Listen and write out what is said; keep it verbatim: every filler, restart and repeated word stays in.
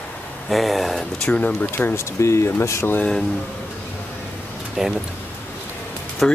And the true number turns to be a Michelin, damn it, three.